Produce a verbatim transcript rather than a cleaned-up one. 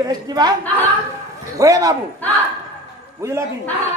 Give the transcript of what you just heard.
Festival ହୁଏ ବାବୁ, ବୁଝିଲ କି?